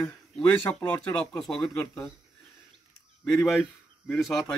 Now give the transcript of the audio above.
Uvesh Apple orchard आपका स्वागत करता है। मेरी वाइफ मेरे साथ आई।